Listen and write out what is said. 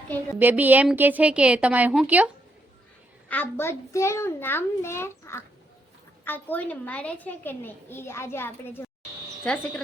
Baby એમ કે છે કે તમારે શું કયો? આ બધેનું નામ ને આ કોઈને મારે છે કે નહીં એ આજે આપણે જો. જય શ્રી.